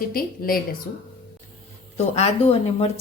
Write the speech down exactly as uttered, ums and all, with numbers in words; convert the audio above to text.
City લઈ લેશું. તો આદુ અને મરચાં.